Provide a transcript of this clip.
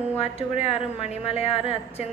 മൂവാറ്റുപുഴയാറ്, Manimalayar,